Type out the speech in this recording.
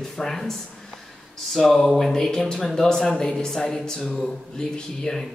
France. So when they came to Mendoza, they decided to live here.